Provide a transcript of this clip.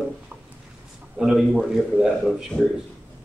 I know you weren't here for that, but I'm just curious.